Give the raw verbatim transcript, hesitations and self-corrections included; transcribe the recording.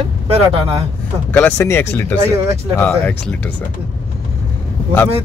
पैर हटाना है। क्लच से नहीं, एक्सीलेटर से। हाँ, एक्सीलेटर से। उसमें।